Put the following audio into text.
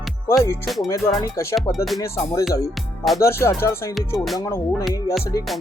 व इच्छुक उमेदवारांनी कशा पद्धतीने सामोरे जावे, आदर्श आचारसंहितेचे उल्लंघन होऊ नये यासाठी.